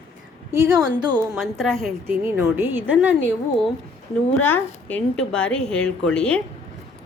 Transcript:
ಈಗ ಒಂದು ಮಂತ್ರ ಹೇಳ್ತೀನಿ ನೋಡಿ, ಇದನ್ನು ನೀವು 108 ಬಾರಿ ಹೇಳ್ಕೊಳ್ಳಿ.